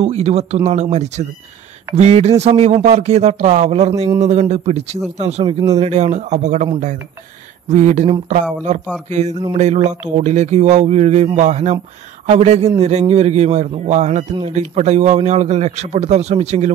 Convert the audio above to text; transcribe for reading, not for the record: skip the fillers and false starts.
21 മരിച്ചത്. വീടിന് സമീപം പാർക്ക് ചെയ്ത ട്രാവലർ നീങ്ങുന്നത് കണ്ട് പിടിച്ചു നിർത്താൻ ശ്രമിക്കുന്നതിനിടെയാണ് അപകടമുണ്ടായത്. വീടിനും ട്രാവലർ പാർക്ക് ചെയ്തതിനുമിടയിലുള്ള തോടിലേക്ക് യുവാവ് വീഴുകയും വാഹനം അവിടേക്ക് നിരങ്ങി വരികയുമായിരുന്നു. വാഹനത്തിനിടയിൽപ്പെട്ട യുവാവിനെ ആളുകൾ രക്ഷപ്പെടുത്താൻ ശ്രമിച്ചെങ്കിലും.